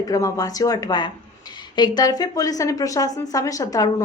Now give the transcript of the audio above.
પરિક્રમાવાસીઓ અટવાયા. એક તરફે પોલીસ અને પ્રશાસન સામે શ્રદ્ધાળુઓનો.